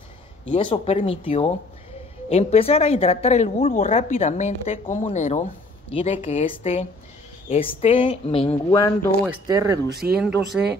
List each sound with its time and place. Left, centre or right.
0.5 s a woman's voice: centre
8.6 s speech: centre
9.5 s speech: centre